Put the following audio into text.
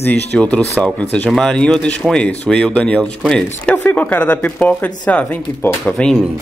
Existe outro sal que não seja marinho, eu desconheço. Eu, Daniel, desconheço. Eu fui com a cara da pipoca e disse, ah, vem pipoca, vem em mim.